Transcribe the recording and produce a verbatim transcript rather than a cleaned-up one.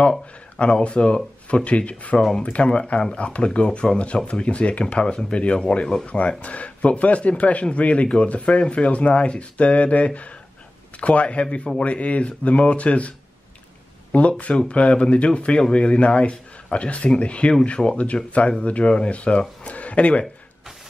And also footage from the camera, and I put a GoPro on the top so we can see a comparison video of what it looks like. But first impressions, really good. The frame feels nice, it's sturdy, quite heavy for what it is. The motors look superb and they do feel really nice. I just think they're huge for what the size of the drone is. So anyway,